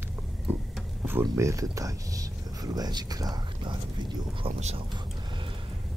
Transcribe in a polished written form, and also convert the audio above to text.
Voor meer details verwijs ik graag naar een video van mezelf.